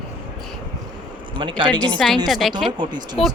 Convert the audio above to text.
মানে কার্ডিগান ডিজাইনটা দেখেন, কোটি।